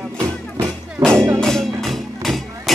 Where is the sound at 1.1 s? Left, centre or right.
Right.